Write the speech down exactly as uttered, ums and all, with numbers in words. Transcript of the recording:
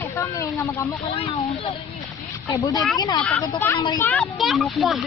Ito, nga mag-amo ka lang na oh. Kay Budoy, bigyan na. Pagod ko ng Marisa. Manok ni Budoy.